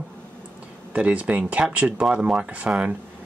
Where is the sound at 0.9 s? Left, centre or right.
Centre.